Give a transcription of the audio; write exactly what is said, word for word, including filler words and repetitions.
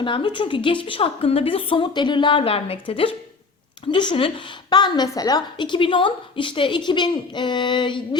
Önemli? Çünkü geçmiş hakkında bize somut deliller vermektedir. Düşünün, ben mesela iki bin on işte iki bin.